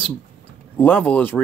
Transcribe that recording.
Level is